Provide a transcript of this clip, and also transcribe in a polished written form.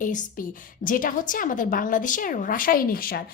যেটা হচ্ছে আমাদের বাংলাদেশের রাসায়নিক সার।